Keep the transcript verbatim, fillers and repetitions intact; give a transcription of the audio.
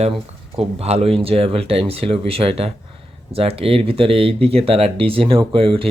খুব ভালো enjoyable time ছিল বিষয়টা। যাক, এর ভিতরে এইদিকে তারা ডিজে নৌকায় উঠে।